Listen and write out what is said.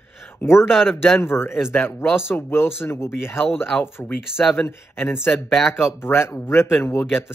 Word out of Denver is that Russell Wilson will be held out for Week 7, and instead backup Brett Rypien will get the